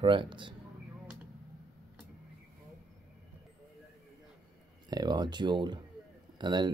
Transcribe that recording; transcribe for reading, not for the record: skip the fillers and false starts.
Correct. There you are, dual. And then